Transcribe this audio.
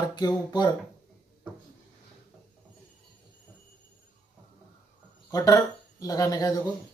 के ऊपर कटर लगाने का। देखो।